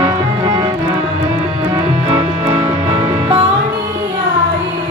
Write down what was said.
بانی آئی۔